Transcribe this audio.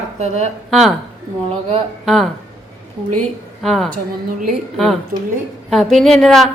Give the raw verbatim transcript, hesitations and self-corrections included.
വറുത്തത്, ആ മുളക്, ആ പുളി, ആ ചുമന്നുള്ളി, വെളുത്തുള്ളി. ആ, പിന്നെ എന്നതാ?